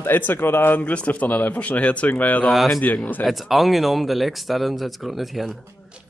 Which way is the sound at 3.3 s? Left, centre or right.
Centre.